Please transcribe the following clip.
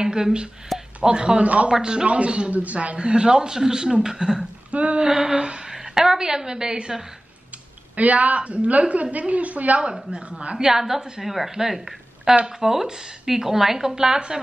Gums. Ik heb altijd gewoon aparte snoepjes. Ranzig moet het zijn. Ranzige snoep. En waar ben jij mee bezig? Ja, leuke dingetjes voor jou heb ik net gemaakt. Ja, dat is heel erg leuk. Quotes die ik online kan plaatsen.